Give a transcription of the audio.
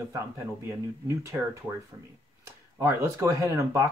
Fountain pen will be a new territory for me. All right, let's go ahead and unbox